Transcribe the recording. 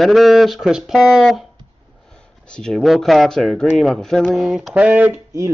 Representatives, Chris Paul, CJ Wilcox, Eric Green, Michael Finley, Craig.